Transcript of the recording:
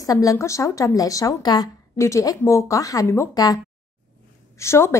Xâm lấn có 606 ca, điều trị ECMO có 21 ca. Số bệnh.